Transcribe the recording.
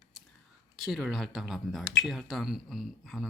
키를 할당을 합니다. 키 할당하는.